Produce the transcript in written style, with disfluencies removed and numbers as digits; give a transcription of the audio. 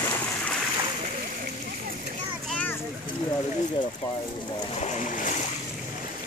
Yeah, they do get a fire in the engine.